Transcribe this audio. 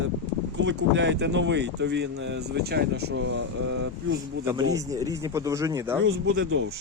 Коли купляєте новий, то він, звичайно, що плюс буде Там різні по довжині, да? Плюс буде довше.